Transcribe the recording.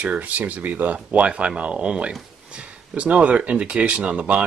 Seems to be the Wi-Fi model only. There's no other indication on the box.